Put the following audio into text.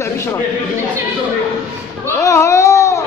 يشرب. اوه.